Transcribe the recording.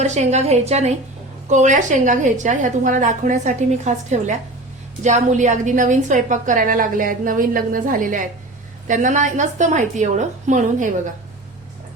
शेंगा घ्यायच्या नाही, कोवळ्या शेंगा घ्यायच्या. ह्या तुम्हाला दाखवण्यासाठी मी खास ठेवल्या. ज्या मुली अगदी नवीन स्वयंपाक करायला लागल्या आहेत, नवीन लग्न झालेले आहेत, त्यांना नसतं माहिती एवढं, म्हणून हे बघा.